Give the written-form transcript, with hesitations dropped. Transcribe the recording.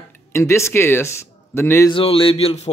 In this case, the nasolabial